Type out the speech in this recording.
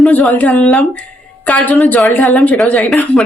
জল ঢাললাম, কার জন্য জল ঢাললাম সেটাও জানি না।